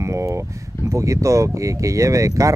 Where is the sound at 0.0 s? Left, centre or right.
Right.